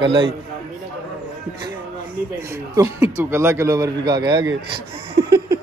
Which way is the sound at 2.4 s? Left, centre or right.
Centre.